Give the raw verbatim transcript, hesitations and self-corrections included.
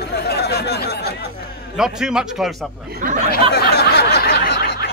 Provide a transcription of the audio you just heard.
Not too much close up, though.